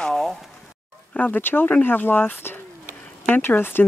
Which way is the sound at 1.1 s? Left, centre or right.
Left.